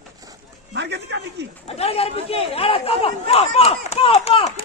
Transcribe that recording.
मार के दिखा विक्की।